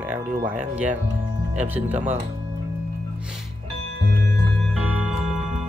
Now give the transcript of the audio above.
Audio 7 An Giang. Em xin cảm ơn.